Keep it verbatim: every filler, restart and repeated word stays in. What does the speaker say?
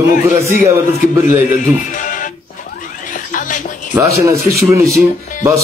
Demokrasigaaba dadka beri lahayd adduunka. Baashana iska shubanaysiin.